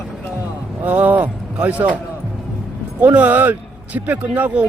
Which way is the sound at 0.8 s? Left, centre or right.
Right.